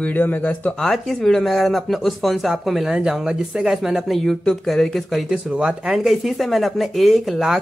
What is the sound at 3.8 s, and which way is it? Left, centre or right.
Speech, centre.